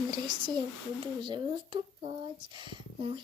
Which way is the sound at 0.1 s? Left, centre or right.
Centre.